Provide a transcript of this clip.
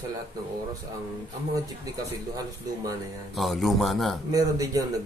Sa lahat ng oras, ang mga jeepney kasi halos luma na yan. Oh, luma na. Meron din yan.